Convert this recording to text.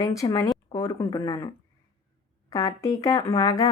వివరించమని కోరుకుంటున్నాను. కార్తీక మాఘ.